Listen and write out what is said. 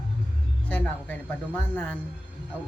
Sain na ako kaini padumanan? Aw,